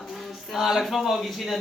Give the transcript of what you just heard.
Lakshmamma.